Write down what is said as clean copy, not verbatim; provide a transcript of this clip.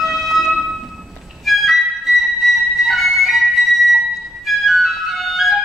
(no speech)